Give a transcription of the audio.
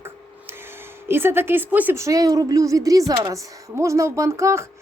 І це такий спосіб, що я його роблю в відрі зараз. Можна в банках.